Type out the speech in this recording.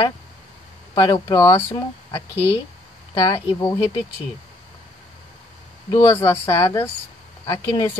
Para o próximo aqui, tá? E vou repetir duas laçadas aqui nesse.